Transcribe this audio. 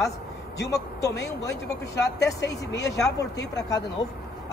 Casa, tomei um banho, de uma cochilada até 6:30, já voltei pra cá de novo.